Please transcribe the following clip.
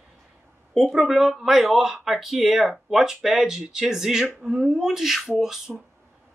O problema maior aqui é o Wattpad te exige muito esforço.